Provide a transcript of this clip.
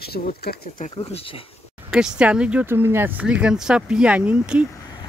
Что вот как-то так, выключай. Костян идет у меня с легонца пьяненький.